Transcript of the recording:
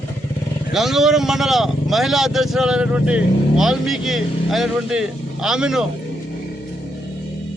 గంగవరం మండల మహిళా అధ్యక్షురాలైనటువంటి వాల్మీకి అయినటువంటి ఆమెను.